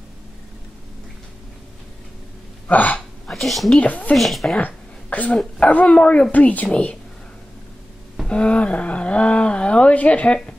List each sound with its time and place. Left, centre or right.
2.7 s speech: centre
3.3 s speech: centre
3.8 s speech: left
4.1 s speech: centre
4.6 s a sound: centre
5.4 s speech: centre
8.3 s speech: centre